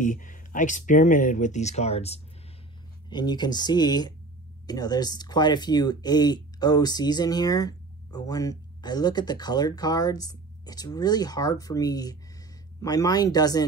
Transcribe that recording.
I experimented with these cards, and you can see, you know, there's quite a few AOCs in here, but when I look at the colored cards, it's really hard for me. My mind doesn't.